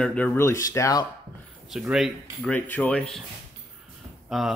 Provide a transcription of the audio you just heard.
They're really stout. It's a great, great choice.